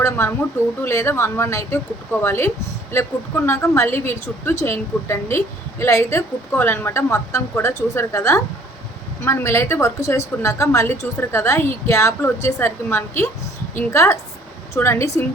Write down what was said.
కూడా మనము 2 2 లేదా 1 1 అయితే కుట్టుకోవాలి. ఇలా కుట్టుకున్నాక మళ్ళీ వీటి చుట్టూ చైన్ కుట్టండి. ఇలా అయితే కుట్టుకోవాలన్నమాట మొత్తం కూడా. చూసారు కదా, మనం ఇలా అయితే వర్క్ చేసుకున్నాక మళ్ళీ చూసారు కదా, ఈ గ్యాప్లో వచ్చేసరికి మనకి ఇంకా చూడండి.